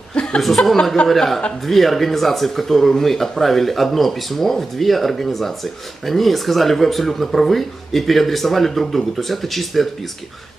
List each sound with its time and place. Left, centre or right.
0.1 s chuckle: left
0.4 s speech: centre